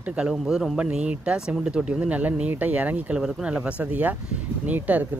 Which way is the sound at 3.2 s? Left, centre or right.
Centre.